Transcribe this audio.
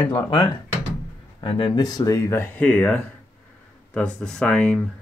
Like that. And then this lever here does the same.